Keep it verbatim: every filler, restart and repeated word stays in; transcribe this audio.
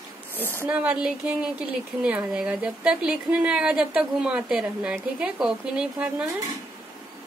इतना बार लिखेंगे कि लिखने आ जाएगा। जब तक लिखने नहीं आएगा जब तक घुमाते रहना है, ठीक है। कॉपी नहीं फाड़ना है।